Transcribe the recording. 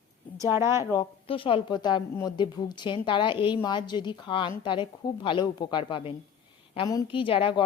যারা রক্ত স্বল্পতার মধ্যে ভুগছেন তারা এই মাছ যদি খান তাহলে খুব ভালো উপকার পাবেন। এমনকি যারা